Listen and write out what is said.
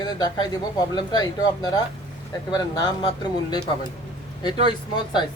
দেখাই দেবো প্রবলেমটা। এটাও আপনারা একেবারে নাম মাত্র মূল্যেই পাবেন। এটাও স্মল সাইজ।